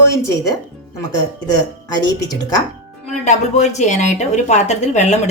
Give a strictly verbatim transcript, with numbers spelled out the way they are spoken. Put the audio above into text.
Boil ചെയ്ത് നമുക്ക് ഇത് അലിയിപ്പിച്ചെടുക്കാം. നമ്മൾ ഡബിൾ ബോയിൽ ചെയ്യാനായിട്ട് ഒരു പാത്രത്തിൽ വെള്ളം.